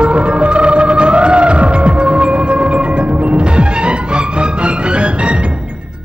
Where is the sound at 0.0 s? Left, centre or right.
Right.